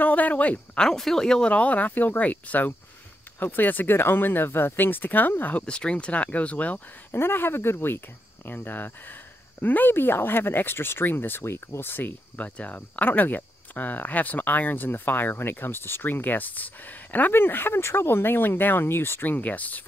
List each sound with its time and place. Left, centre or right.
0.0 s a sound: left
0.7 s speech: centre
1.5 s speech: left
5.7 s speech: left
7.1 s speech: left
11.4 s speech: left
12.4 s speech: left